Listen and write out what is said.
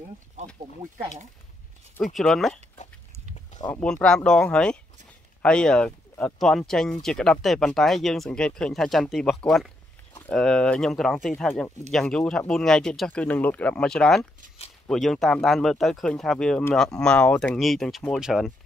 អស់6កេះហ៎។ អុយច្រើនម៉េះអស់4 5ដងហើយហើយអត់ទាន់ចេញជាក្តាប់ទេប៉ុន្តែយើងសង្កេតឃើញថាចន្ទីរបស់គាត់ខ្ញុំក្រងទីថាយ៉ាងយូរថា4ថ្ងៃទៀតចុះគឺនឹងលោតក្តាប់មកច្រើនព្រោះយើងតាមដានមើលទៅឃើញថាវាមកទាំងញីទាំងឈ្មោលច្រើន។